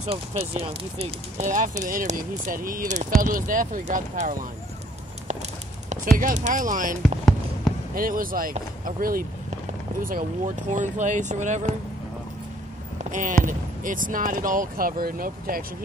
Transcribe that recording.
So, because, you know, after the interview, he said he either fell to his death or he grabbed the power line. So he grabbed the power line, and it was like it was like a war-torn place or whatever. And it's not at all covered, no protection.